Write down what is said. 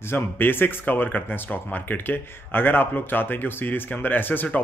जिसमें हम basics cover करते हैं स्टॉक मार्केट के। अगर आप लोग चाहते हैं कि उस सीरीज़ के अंदर ऐसे ऐसे